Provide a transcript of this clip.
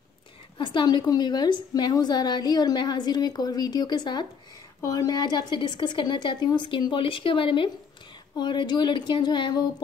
अस्सलाम वालेकुम व्यूअर्स, मैं हूँ ज़ारा अली और मैं हाज़िर हूँ एक और वीडियो के साथ। और मैं आज आपसे डिस्कस करना चाहती हूँ स्किन पॉलिश के बारे में। और जो लड़कियाँ जो हैं वो